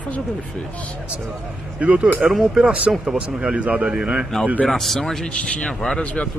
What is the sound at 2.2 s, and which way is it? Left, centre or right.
Speech, centre.